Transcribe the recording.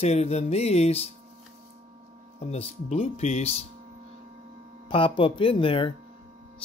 Then these on this blue piece pop up in there.